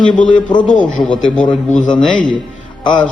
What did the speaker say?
Були продовжувати боротьбу за неї аж.